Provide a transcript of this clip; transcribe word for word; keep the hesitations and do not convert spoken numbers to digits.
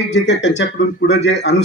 जे काही त्यांच्याकडून पुढे जे अनु.